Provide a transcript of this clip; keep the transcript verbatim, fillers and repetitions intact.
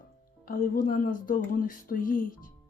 Але вона нас довго не стоїть.